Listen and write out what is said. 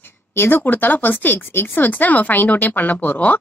எது கொடுத்தாலும் first X வச்சு தான் நம்ம ஃபைண்ட் அவுட்டே பண்ண போகிறோம்.